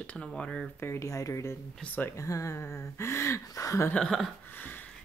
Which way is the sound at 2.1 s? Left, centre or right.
Left.